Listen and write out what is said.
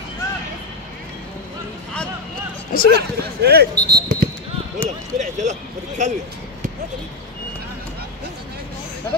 إيه يلا طلعت، يلا ما تتكلم.